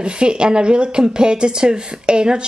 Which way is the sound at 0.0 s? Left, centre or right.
Right.